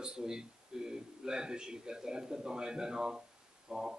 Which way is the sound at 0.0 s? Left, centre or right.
Centre.